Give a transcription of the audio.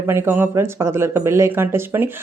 பண்ணிக்கோங்க ஃப்ரெண்ட்ஸ். பக்கத்தில் இருக்க bell icon touch பண்ணி.